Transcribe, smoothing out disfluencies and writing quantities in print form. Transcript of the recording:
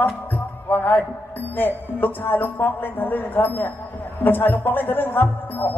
ว่าไง เนี่ยลูกชายลุงป๊อกเล่นทะลึ่งครับเนี่ยลูกชายลุงป๊อกเล่นทะลึ่งครับ โอ้โห